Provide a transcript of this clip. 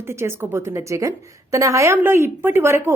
పూర్తి చేసుకోబోతున్న జగన్ తన హయాంలో ఇప్పటి వరకు